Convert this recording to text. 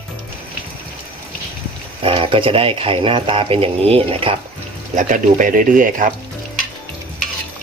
ก็จะได้ไข่หน้าตาเป็นอย่างนี้นะครับ แล้วก็ดูไปเรื่อยๆครับ